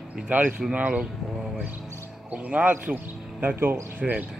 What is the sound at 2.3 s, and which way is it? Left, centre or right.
Speech, right.